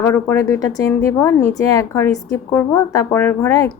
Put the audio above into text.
আবার উপরে দুইটা চেন দিব, নিচে এক ঘর স্কিপ করব, তারপরের ঘরে।